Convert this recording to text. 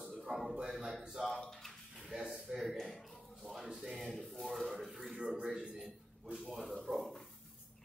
The carboplatin like we saw, that's fair game. So understand the 4 or the 3 drug regimen, which ones are appropriate.